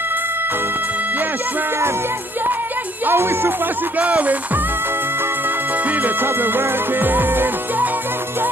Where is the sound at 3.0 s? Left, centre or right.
Right.